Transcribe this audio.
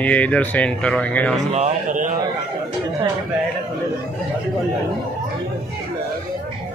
ये इधर से एंटर होंगे हम।